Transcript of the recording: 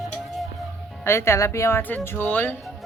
আর এই তেলাপিয়া মাছের ঝোল।